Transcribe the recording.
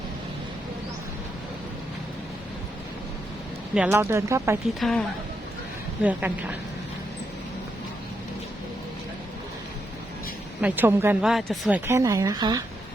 เดี๋ยวเราเดินเข้าไปที่ท่าเรือกันค่ะ ไปชมกันว่าจะสวยแค่ไหนนะคะ